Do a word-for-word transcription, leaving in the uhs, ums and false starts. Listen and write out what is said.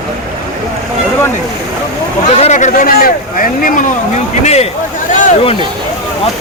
ఇదిగోండి, ఒక్కసారి అక్కడ చూడండి, అవన్నీ మనం మేము తినే. ఇదిగోండి.